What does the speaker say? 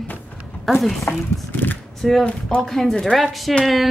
Other things. So you have all kinds of directions.